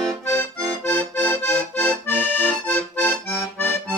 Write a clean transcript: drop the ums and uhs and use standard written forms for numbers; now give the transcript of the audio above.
(no speech)